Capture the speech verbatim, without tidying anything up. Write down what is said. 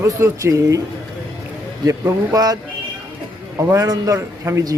বস্তু হচ্ছে এই যে প্রভুপাদ অভয়ানন্দ স্বামীজি।